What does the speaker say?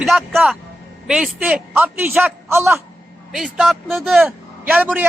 Bir dakika. Besti atlayacak. Allah. Besti atladı. Gel buraya.